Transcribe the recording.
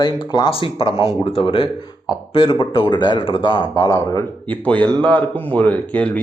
Time classic படமாகவும் கொடுத்தவர். அப்பேற்பட்ட ஒரு டைரக்டர் தான் பாலா அவர்கள். இப்போ எல்லாருக்கும் ஒரு கேள்வி.